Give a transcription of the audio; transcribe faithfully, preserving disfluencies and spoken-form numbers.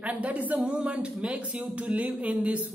And that is the moment makes you to live in this.